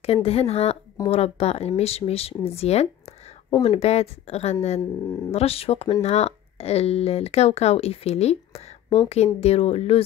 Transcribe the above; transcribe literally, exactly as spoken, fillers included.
كندهنها بمربى المشمش مزيان، ومن بعد غنرش فوق منها الكاوكاو effilé. ممكن ديروا اللوز.